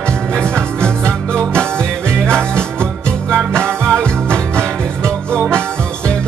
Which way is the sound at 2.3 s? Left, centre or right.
Centre.